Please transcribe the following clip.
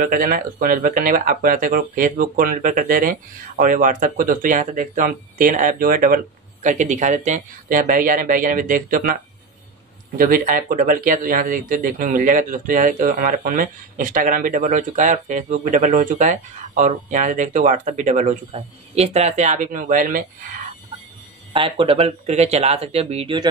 कर देना है। उसको इनेबल करने के बाद आपको यहाँ से फेसबुक को इनेबल कर दे रहे हैं और ये व्हाट्सअप को। दोस्तों यहाँ से देखते हो हम 3 ऐप जो है डबल करके दिखा देते हैं। तो यहाँ बैक जा रहे हैं, बैक जाने में देखते हो अपना जो भी ऐप को डबल किया तो यहाँ से देखते हो देखने को मिल जाएगा। तो दोस्तों यहाँ देखते हो हमारे फ़ोन में इंस्टाग्राम भी डबल हो चुका है और फेसबुक भी डबल हो चुका है और यहाँ से देखते हो व्हाट्सअप भी डबल हो चुका है। इस तरह से आप अपने मोबाइल में ऐप को डबल करके चला सकते हो। वीडियो।